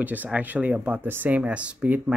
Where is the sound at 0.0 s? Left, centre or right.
Right.